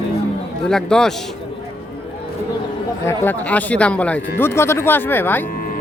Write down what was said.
2 লাখ 10, 1 লাখ 80 দাম বলা হয়েছে। দুধ কতটুকু আসবে ভাই?